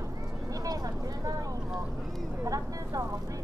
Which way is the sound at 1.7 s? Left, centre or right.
Centre.